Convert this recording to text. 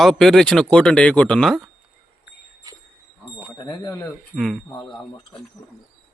బాగా పేరు తెచ్చిన కోర్టు అంటే ఏ కోర్టు అన్నా? ఒకటనేది ఏం లేదు, మామూలుగా ఆల్మోస్ట్ అన్ని.